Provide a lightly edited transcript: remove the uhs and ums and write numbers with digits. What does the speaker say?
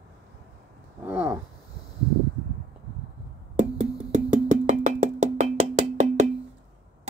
Ah.